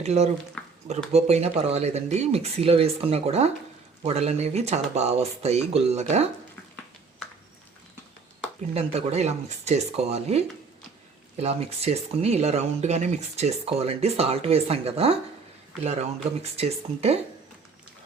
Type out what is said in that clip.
రుబ్బపోయినా పర్వాలేదండి, మిక్సీలో వేసుకున్నా కూడా వడలు అనేవి చాలా బాగా వస్తాయి గుల్లగా. పిండి అంతా కూడా ఇలా మిక్స్ చేసుకోవాలి. ఇలా మిక్స్ చేసుకుని ఇలా రౌండ్గానే మిక్స్ చేసుకోవాలండి. సాల్ట్ వేసాం కదా, ఇలా రౌండ్గా మిక్స్ చేసుకుంటే.